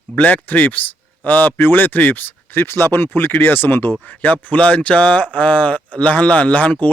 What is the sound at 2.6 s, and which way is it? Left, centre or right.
Speech, left.